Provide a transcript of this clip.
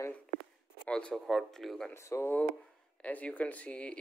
and also hot glue gun. So as you can see,